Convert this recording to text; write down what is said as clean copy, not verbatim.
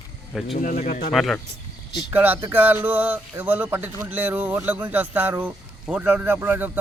మాట్లాడు. ఇక్కడ అధికారులు ఎవరు పట్టించుకుంటలేరు. ఓట్ల గురించి వస్తారు. ఓట్లు అడిగినప్పుడు చెప్తారు.